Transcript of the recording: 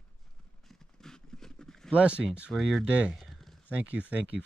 Blessings for your day. Thank you, thank you.